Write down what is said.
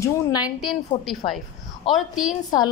जून 1945 और 3 सालों।